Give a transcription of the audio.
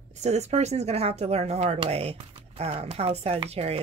So this person's going to have to learn the hard way how Sagittarius.